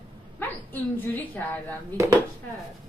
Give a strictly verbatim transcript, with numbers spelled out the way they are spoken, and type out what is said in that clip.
من اینجوری کردم، ویدیوش هست.